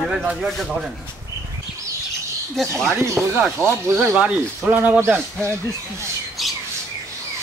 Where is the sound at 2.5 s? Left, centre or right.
Centre.